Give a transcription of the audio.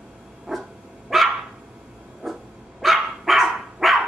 (no speech)